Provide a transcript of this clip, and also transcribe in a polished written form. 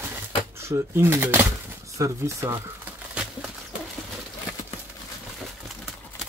Przy innych serwisach.